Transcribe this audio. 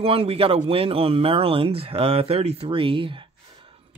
One, we got a win on Maryland, 33.